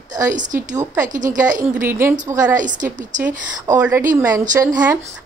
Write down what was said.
इसकी tube packaging है, ingredients वगैरह इसके पीछे ऑलरेडी मेंशन है।